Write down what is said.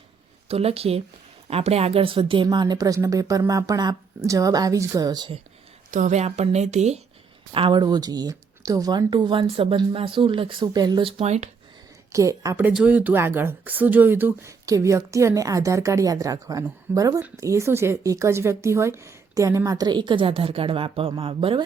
તો લખીએ આપણે આગળ સ્વાધ્યાયમાં અને પ્રશ્ન પેપરમાં પણ આ જવાબ આવી જ ગયો છે, તો હવે આપણને તે આવડવો જોઈએ. તો 1 ટુ 1 સંબંધમાં શું લખશું? પહેલો જ પોઈન્ટ કે આપણે જોયું હતું આગળ, શું જોયું હતું? કે વ્યક્તિ અને આધાર કાર્ડ યાદ રાખવાનું, બરાબર? એ શું છે? એક જ વ્યક્તિ હોય તેને માત્ર એક જ આધાર કાર્ડ આપવામાં આવે, બરાબર?